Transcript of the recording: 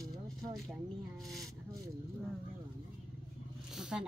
Thôi chả ni ha hơi.